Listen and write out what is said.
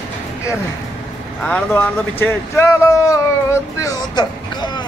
आन दो, आन दो पिच्छे, चलो, देओ धक्का।